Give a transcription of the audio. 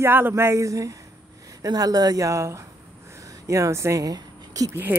Y'all amazing. And I love y'all. You know what I'm saying? Keep your head.